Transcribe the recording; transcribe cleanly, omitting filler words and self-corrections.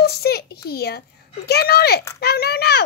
Sit here. I'm getting on it. No, no, no.